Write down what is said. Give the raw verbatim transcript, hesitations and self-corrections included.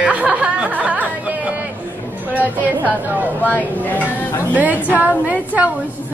これは J さんのワインで、めちゃめちゃ美味しそう。